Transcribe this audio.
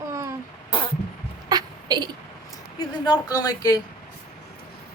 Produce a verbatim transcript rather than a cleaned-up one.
ഇതിന്റെ ഉറക്കം നോക്കിയേ.